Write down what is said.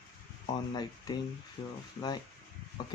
On lighting, fill of light.